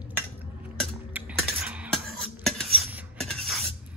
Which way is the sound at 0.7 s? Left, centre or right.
Centre.